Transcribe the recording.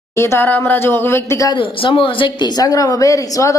సీతారామరాజు ఒక వ్యక్తి కాదు, సమూహ శక్తి, సంగ్రామ బేరి, స్వాతంత్ర.